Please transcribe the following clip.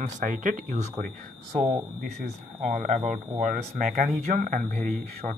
Citrate use করি। So this is all about ORS mechanism and very short.